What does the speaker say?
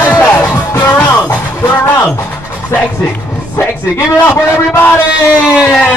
Turn around, turn around. Sexy, sexy. Give it up for everybody!